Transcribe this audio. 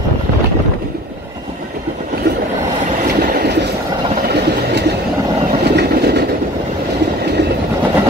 (no speech)